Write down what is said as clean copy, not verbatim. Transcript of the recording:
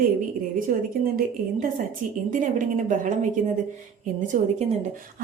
രവി ചോദിക്കുന്നുണ്ട്, എന്താ സച്ചി എന്തിനാ ഇവിടെ ഇങ്ങനെ ബഹളം വെക്കുന്നത് എന്ന് ചോദിക്കുന്നുണ്ട്.